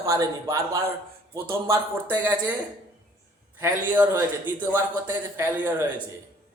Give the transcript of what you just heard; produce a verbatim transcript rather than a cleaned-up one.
পারেনি। বারবার প্রথমবার করতে গেছে, ফেলিওর হয়েছে, দ্বিতীয়বার করতে গেছে, ফেলিওর হয়েছে।